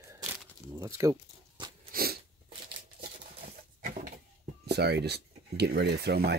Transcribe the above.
Let's go. Sorry, just getting ready to throw my